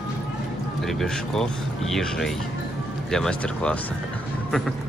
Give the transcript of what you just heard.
Гребешков ежей для мастер-класса.